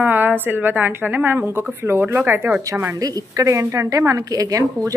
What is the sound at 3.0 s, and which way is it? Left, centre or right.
A woman's voice, right.